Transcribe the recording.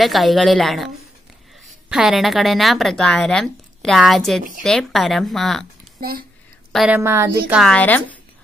കൈകളിലാണ്. ഭരണഘടനാ പ്രകാരം രാജ്യത്തെ പരമാധികാരം.